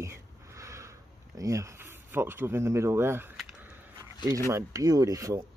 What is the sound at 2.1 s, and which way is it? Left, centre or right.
Speech, right.